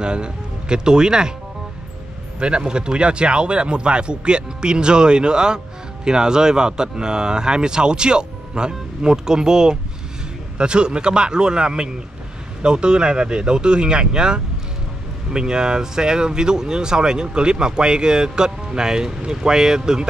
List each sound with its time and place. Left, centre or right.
0.0 s speech: right
2.6 s speech: right